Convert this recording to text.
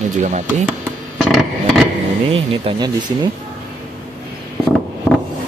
Ini juga mati. Nah, ini tanya di sini.